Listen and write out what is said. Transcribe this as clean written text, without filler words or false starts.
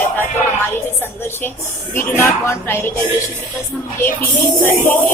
था। तो हमारी जो संघर्ष है, we do not want privatization because हम ये बिलीव करते हैं।